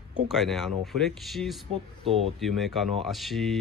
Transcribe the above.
今回ね、フレキシスポットっていうメーカーの足